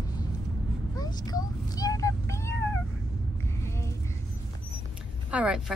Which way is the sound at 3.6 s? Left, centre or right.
Centre.